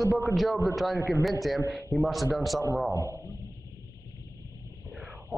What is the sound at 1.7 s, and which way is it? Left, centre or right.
Speech, centre.